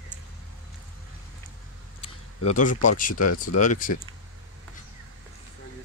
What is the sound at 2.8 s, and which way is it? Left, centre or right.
Speech, left.